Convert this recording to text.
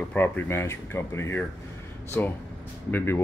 A property management company here. So maybe we'll